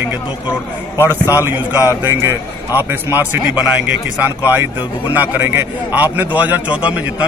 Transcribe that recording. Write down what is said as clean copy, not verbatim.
2 करोड़ पर साल रोजगार देंगे, आप स्मार्ट सिटी बनाएंगे, किसान को आय दुगुना करेंगे। आपने 2014 में जितना।